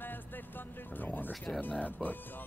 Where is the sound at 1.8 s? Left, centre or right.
Left.